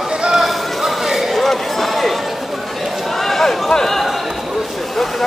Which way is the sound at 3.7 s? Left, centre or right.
Centre.